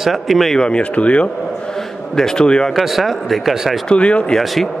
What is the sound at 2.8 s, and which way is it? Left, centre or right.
A man's voice, centre.